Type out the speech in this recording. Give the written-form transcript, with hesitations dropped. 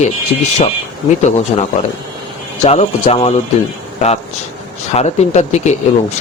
চিকিৎসক মৃত ঘোষণা করেন। চালক জামাল উদ্দিন রাত 3:30টার দিকে এবং।